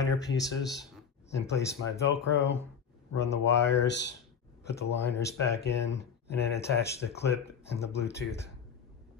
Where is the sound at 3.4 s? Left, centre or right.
Left.